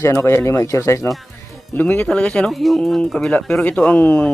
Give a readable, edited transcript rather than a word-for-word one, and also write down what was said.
Siya, no, kaya hindi ma-exercise, no. Lumiit talaga siya, no, yung kabila. Pero ito ang